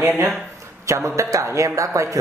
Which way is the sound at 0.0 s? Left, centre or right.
Right.